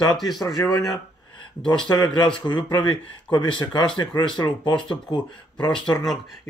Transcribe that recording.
Istraživanja dostave gradskoj upravi koja bi se kasnije koristila u postupku prostornog.